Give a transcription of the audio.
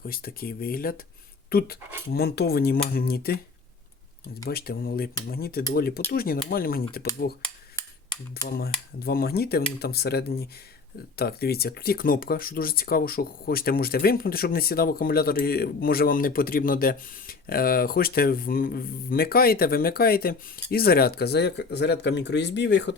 Ось такий вигляд. Тут вмонтовані магніти. Ось бачите, воно липне. Магніти доволі потужні, нормальні магніти. По двох два магніти, вони там всередині. Так, дивіться, тут є кнопка, що дуже цікаво, що хочете, можете вимкнути, щоб не сідав акумулятор, і може, вам не потрібно де. Хочете, вмикаєте, вимикаєте. І зарядка. Зарядка microUSB виход.